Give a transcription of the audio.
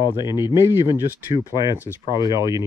All that you need. Maybe even just 2 plants is probably all you need.